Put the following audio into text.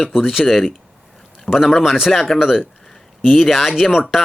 കുതിച്ചു കയറി. അപ്പം നമ്മൾ മനസ്സിലാക്കേണ്ടത്, ഈ രാജ്യമൊട്ടാകെ.